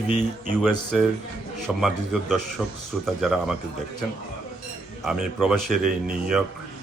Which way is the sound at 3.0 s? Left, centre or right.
Centre.